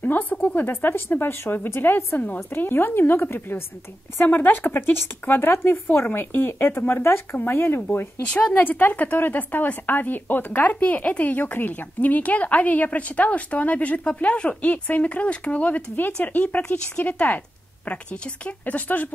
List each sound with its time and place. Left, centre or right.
0.0 s a woman's voice: left
0.8 s speech: left
5.5 s speech: left
6.0 s a woman's voice: left
17.8 s speech: left